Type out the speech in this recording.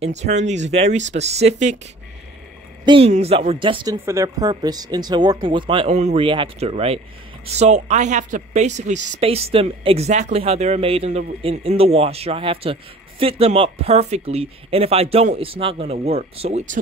And turn these very specific things that were destined for their purpose into working with my own reactor, right? So I have to basically space them exactly how they were made in the washer. I have to fit them up perfectly, and if I don't, it's not going to work. So it took